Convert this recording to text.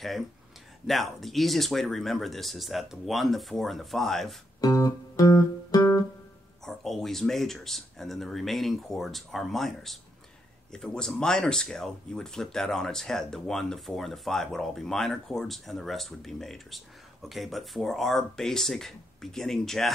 Okay? Now, the easiest way to remember this is that the 1, the 4, and the 5 are always majors, and then the remaining chords are minors. If it was a minor scale, you would flip that on its head. The 1, the 4, and the 5 would all be minor chords, and the rest would be majors. Okay, but for our basic beginning jazz